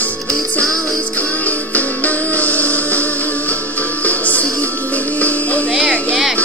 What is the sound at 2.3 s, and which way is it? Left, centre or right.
Music, left.